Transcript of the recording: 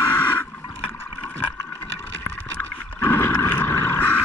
(no speech)